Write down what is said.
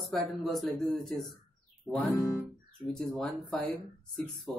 Pattern goes like this, which is 1, 5, 6, 4.